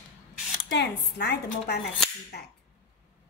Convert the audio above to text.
Then slide the MobileMax key back.